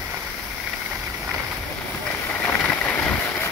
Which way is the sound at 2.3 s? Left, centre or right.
Left.